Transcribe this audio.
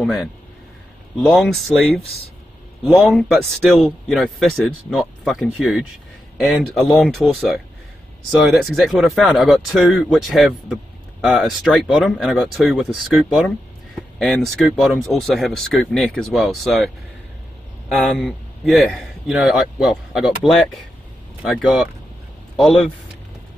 Man. Long sleeves, long but still, you know, fitted, not fucking huge, and a long torso. So that's exactly what I found. I got two which have a straight bottom, and I got two with a scoop bottom, and the scoop bottoms also have a scoop neck as well. So yeah, you know, I got black, I got olive,